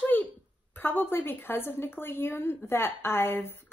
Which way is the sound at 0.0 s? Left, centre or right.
Left.